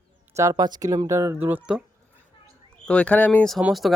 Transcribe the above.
4-5 kilometre দূরত্ব। তো এখানে আমি সমস্ত।